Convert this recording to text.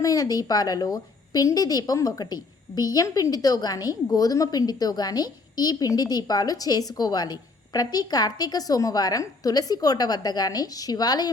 దీపాలలో పిండి దీపం ఒకటి. బియ్యం పిండితో కానీ గోధుమ పిండితో కానీ ఈ పిండి దీపాలు చేసుకోవాలి. ప్రతి కార్తీక సోమవారం తులసి కోట వద్ద కానీ శివాలయం.